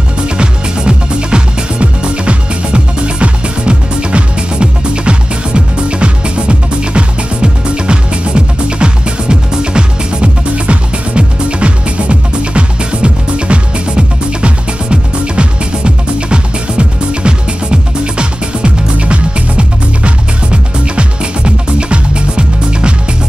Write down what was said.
(no speech)